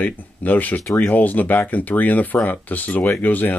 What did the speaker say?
Notice there's 3 holes in the back and 3 in the front. This is the way it goes in.